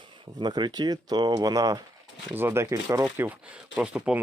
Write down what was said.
В накритті, то вона за декілька років просто повністю.